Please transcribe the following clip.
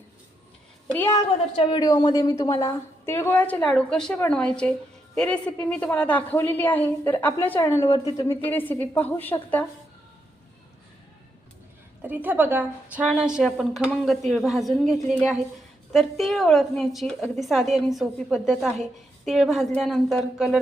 तर या अगोदरच्या व्हिडिओमध्ये मी तुम्हाला तिळगुळाचे लाडू कसे बनवायचे ते रेसिपी मी तुम्हाला दाखवलेली आहे. तर आपल्या चॅनलवरती तुम्ही ती रेसिपी पाहू शकता. तर इथं बघा, छान असे आपण खमंग तीळ भाजून घेतलेले आहेत. तर तीळ ओळखण्याची अगदी साधी आणि सोपी पद्धत आहे. तीळ भाजल्यानंतर कलर.